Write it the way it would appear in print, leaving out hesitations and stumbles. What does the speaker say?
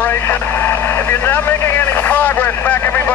If you're not making any progress, back everybody.